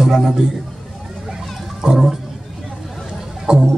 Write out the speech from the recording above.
94 करोडको।